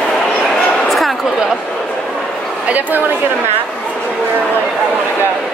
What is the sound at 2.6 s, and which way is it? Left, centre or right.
Speech, right.